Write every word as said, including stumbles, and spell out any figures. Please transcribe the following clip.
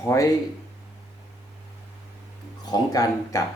Point ของการกัด